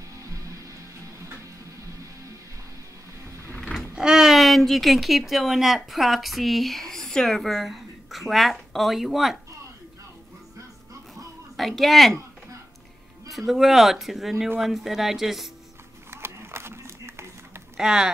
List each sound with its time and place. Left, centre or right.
3.9 s speech: centre
11.5 s speech: centre
13.3 s speech: centre
16.1 s a sound: right
17.7 s speech: centre